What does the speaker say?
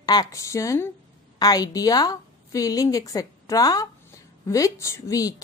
Action, idea, feeling, etc., which we